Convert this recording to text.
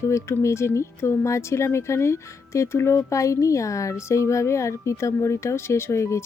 একটু মেজে নিই। তো মাজছিলাম, এখানে তেঁতুলও পাইনি আর সেইভাবে আর পিতাম্বরীটাও শেষ হয়ে গেছে।